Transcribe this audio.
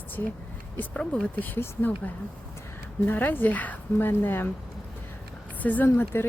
І спробувати щось нове. Наразі в мене сезон материнства.